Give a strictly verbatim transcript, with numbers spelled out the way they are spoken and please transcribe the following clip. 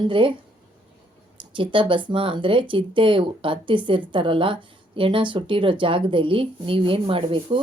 ಅಂದರೆ ಚಿತ್ತಾಭಸ್ಮ ಅಂದರೆ ಚಿತೆ ಹತ್ತಿಸಿರ್ತಾರಲ್ಲ, ಹೆಣ ಸುಟ್ಟಿರೋ ಜಾಗದಲ್ಲಿ ನೀವೇನು ಮಾಡಬೇಕು?